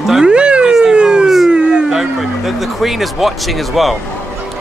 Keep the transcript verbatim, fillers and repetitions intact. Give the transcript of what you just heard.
Don't break Disney rules. Don't break. The, the Queen is watching as well.